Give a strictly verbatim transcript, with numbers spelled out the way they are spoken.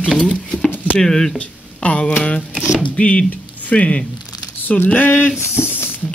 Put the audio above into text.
To build our bead frame. So let's